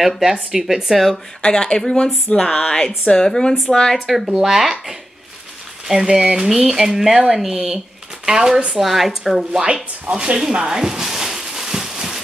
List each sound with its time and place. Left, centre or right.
0.2 s speech: centre
1.4 s a woman's voice: centre
4.4 s speech: centre
8.7 s speech: centre
10.1 s a sound: centre